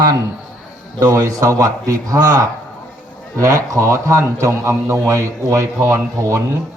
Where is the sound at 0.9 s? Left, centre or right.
Right.